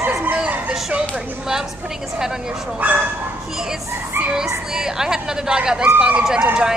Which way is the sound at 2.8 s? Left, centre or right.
Right.